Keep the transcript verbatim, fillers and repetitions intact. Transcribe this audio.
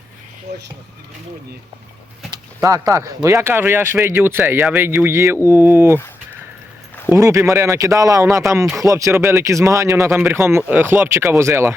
Точно, з-під Румунії. Так, так. Ну я кажу, я ж видів це. Я видів її у, у групі Марина кидала, вона там, хлопці робили якісь змагання, вона там верхом е, хлопчика возила.